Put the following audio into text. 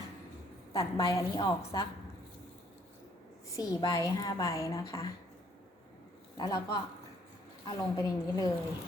ตัดใบอันนี้ออกสัก 4 ใบ 5 ใบนะคะ แล้วเราก็ เอาลงไปในนี้เลย